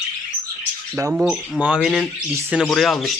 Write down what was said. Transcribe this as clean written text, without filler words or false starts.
Ben bu mavinin dişisini buraya almıştım.